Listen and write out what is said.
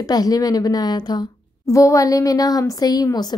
पहले मैंने बनाया था, वो वाले में ना हम सही मौसम।